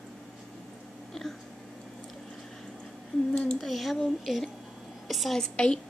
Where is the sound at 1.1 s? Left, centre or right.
Centre.